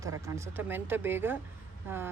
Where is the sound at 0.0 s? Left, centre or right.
Centre.